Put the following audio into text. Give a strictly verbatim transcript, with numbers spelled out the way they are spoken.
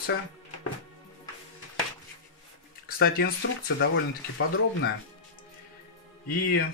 Кстати, инструкция довольно-таки подробная. И